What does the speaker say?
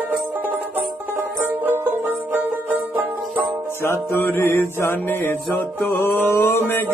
চাতুরি জানে যত।